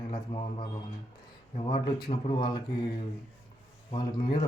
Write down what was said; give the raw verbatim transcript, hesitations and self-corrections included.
లేకపోతే మోహన్ బాబు అవని, అవార్డులు వచ్చినప్పుడు వాళ్ళకి వాళ్ళ మీద.